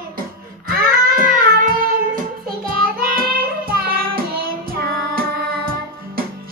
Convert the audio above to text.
Orange together standing tall.